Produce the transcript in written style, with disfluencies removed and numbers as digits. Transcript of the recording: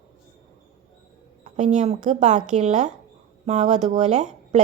അപ്പോൾ ഇനി നമുക്ക് ബാക്കിയുള്ള മാവ് അതുപോലെ.